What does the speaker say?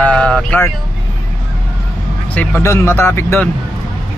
Clark. Safe pa doon, matraffic doon.